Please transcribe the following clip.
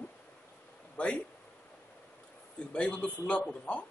By, இது by வந்து ஃபுல்லாக போடணும்.